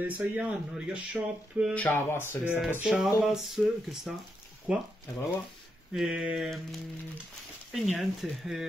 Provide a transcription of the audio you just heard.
Saiyan, Orica Shop, Chiapas che sta qua sotto. Chiapas che sta qua. Eccola qua. E niente.